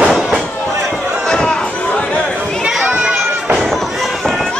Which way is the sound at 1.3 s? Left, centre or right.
Centre.